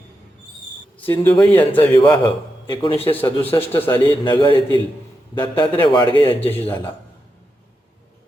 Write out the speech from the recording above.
सिंधुबाई यांचा विवाह 1967 साली नगर येथील दत्तात्रय वाडगे यांच्याशी झाला.